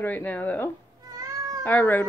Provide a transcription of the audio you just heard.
Right now, though. Our road.